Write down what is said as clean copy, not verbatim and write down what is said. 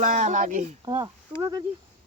લાયા લાગે. હા. ઊભા કરજે.